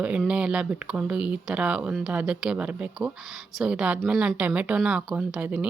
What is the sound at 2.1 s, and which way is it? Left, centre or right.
Speech, centre.